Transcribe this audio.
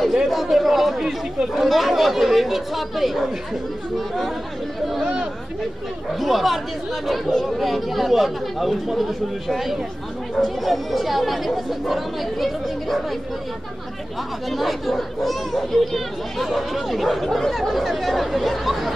Duar. Duar.